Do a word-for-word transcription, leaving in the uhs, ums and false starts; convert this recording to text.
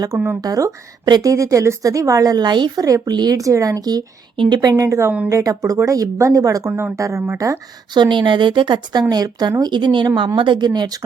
వెళ్ళకుండా ఉంటారు. ప్రతిదీ తెలుస్తుంది. వాళ్ళ లైఫ్ రేపు లీడ్ చేయడానికి ఇండిపెండెంట్గా ఉండేటప్పుడు కూడా ఇబ్బంది పడకుండా ఉంటారనమాట. సో నేను అదైతే ఖచ్చితంగా నేర్పుతాను. ఇది నేను మా అమ్మ దగ్గర నేర్చుకున్నాను.